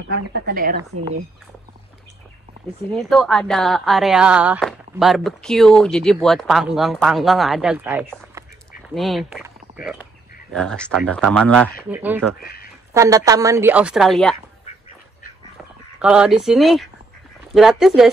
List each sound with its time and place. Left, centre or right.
0.1 s speech: right
2.9 s speech: centre
8.4 s duck: centre
10.5 s speech: centre
11.9 s speech: centre
12.4 s speech: left
12.9 s a woman's voice: centre
15.5 s a sound: centre
17.6 s speech: centre